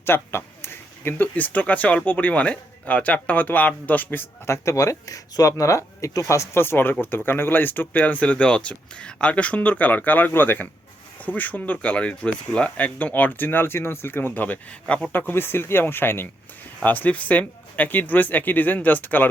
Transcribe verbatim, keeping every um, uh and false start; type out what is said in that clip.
চারটা, কিন্তু স্টক আছে অল্প পরিমাণে, চারটা হয়তো আট দশ পিস থাকতে পারে। সো আপনারা একটু fast fast order করতে হবে, কারণ এগুলো স্টক ক্লিয়ারেন্স সেলে দেওয়া হচ্ছে। আর একটা সুন্দর কালার, কালারগুলো দেখেন খুবই সুন্দর কালার। এই ড্রেসগুলো একদম অরিজিনাল চিনন সিল্কের মধ্যে হবে। কাপড়টা খুবই সিল্কি এবং শাইনিং। আর স্লিভ সেম, একই ড্রেস একই design, just colour.